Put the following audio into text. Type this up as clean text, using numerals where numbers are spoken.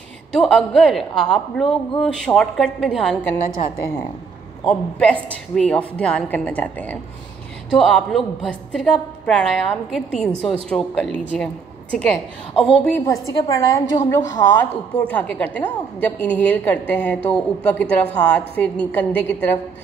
तो अगर आप लोग शॉर्टकट में ध्यान करना चाहते हैं और best way of ध्यान करना चाहते हैं तो आप लोग भस्त्रिका प्राणायाम के 300 स्ट्रोक कर लीजिए, ठीक है। और वो भी भस्त्रिका प्राणायाम जो हम लोग हाथ ऊपर उठा के करते हैं ना, जब इनहेल करते हैं तो ऊपर की तरफ हाथ, फिर कंधे की तरफ।